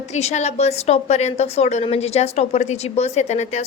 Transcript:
त्रिशाला बस स्टॉपपर्यंत सोडवणं, म्हणजे ज्या स्टॉपवर तिची बस येते ना त्या.